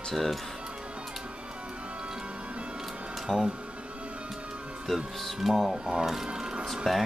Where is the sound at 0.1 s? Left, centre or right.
Centre.